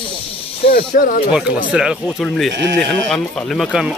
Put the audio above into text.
سير سير. تبارك الله السلعة الخوت والمليح، المليح النقى النقى اللي ما كان.